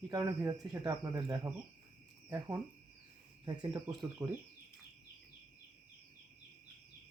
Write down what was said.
কী কারণে ভেজাচ্ছি সেটা আপনাদের দেখাবো। এখন ভ্যাকসিনটা প্রস্তুত করি।